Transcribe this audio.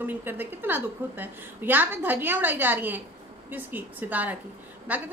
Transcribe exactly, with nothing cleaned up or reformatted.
उम्मीद करते, कितना दुख होता है। यहाँ पे धज्जियाँ उड़ाई जा रही हैं किसकी, सितारा की। बाकी।